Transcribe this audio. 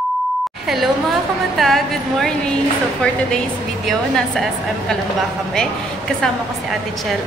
Hello mga kamata! Good morning! So for today's video, nasa SM Calamba kami. Kasama ko si Ate Chel.